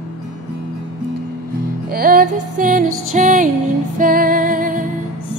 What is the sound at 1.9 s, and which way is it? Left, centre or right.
Music, right.